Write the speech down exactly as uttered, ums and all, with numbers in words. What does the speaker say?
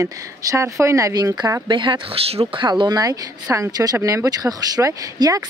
Шарфҳои новинка, беҳад хушрӯ, калонай, сангчоша бинем, бо чӣ хушрӯай як.